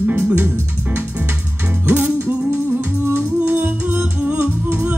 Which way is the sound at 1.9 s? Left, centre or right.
Right.